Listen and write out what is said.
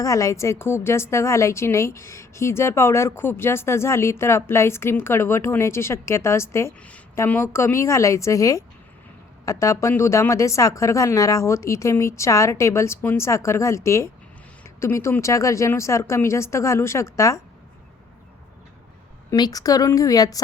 घालायचं आहे, खूप जास्त घालायची नाही. ही जर पावडर खूप जास्त झाली तर आपलं आईस्क्रीम कडवट होण्याची शक्यता असते, त्यामुळं कमी घालायचं हे. आता आपण दुधामध्ये साखर घालणार आहोत. इथे मी 4 टेबलस्पून साखर घालते. तुम्ही तुमच्या गरजेनुसार कमी जास्त घालू शकता. मिक्स करून घेऊयात.